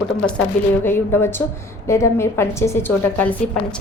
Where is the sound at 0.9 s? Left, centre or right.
Centre.